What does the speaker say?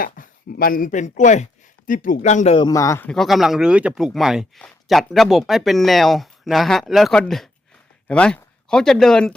มันเป็นกล้วยที่ปลูกดั้งเดิมมาก็กำลังรื้อจะปลูกใหม่ จัดระบบให้เป็นแนวนะฮะแล้วก็ เห็นไหมเขาจะเดิน